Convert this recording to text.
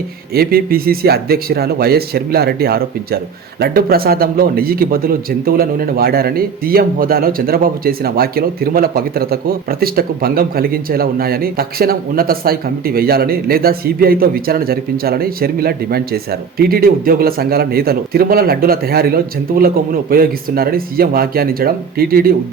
APPCC అధ్యక్షురాలు YS Sharmila Reddy ఆరోపించారు. లడ్డు ప్రసాదంలో నెయ్యికి బదులు జంతువుల నూనెను వాడారని సీఎం హోదాలో చంద్రబాబు చేసిన వ్యాఖ్యలు తిరుమల పవిత్రతకు, ప్రతిష్టకు భంగం కలిగించేలా ఉన్నాయని, తక్షణం ఉన్నత స్థాయి కమిటీ వేయాలని లేదా సీబీఐతో విచారణ జరిపించాలని షర్మిల డిమాండ్ చేశారు. టీటీడీ ఉద్యోగుల సంఘాల నేతలు తిరుమల లడ్డుల తయారీలో జంతువుల కొమ్మును ఉపయోగిస్తున్నారని సీఎం వ్యాఖ్యానించడం టీటీడీ.